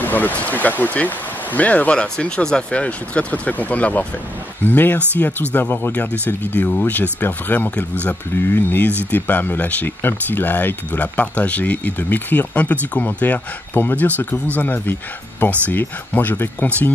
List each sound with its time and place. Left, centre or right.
0.0 s speech: left